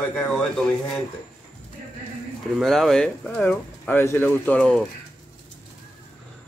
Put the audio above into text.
Vez que hago esto, mi gente. Primera vez, pero a ver si le gustó a los.